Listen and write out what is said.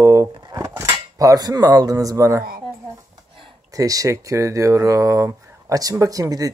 Parfüm mü aldınız bana? Evet. Teşekkür ediyorum. Açın bakayım bir de.